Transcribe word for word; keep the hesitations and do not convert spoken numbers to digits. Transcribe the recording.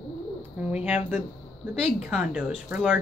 And we have the, the big condos for large.